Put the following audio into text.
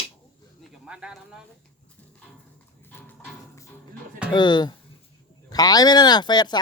นี่กับมันด้านทำน้อง เออ ขายไหมนั่นน่ะแฝด